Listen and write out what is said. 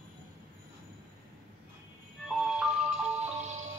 (no speech)